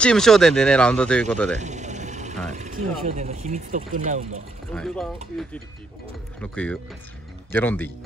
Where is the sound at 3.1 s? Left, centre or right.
Right.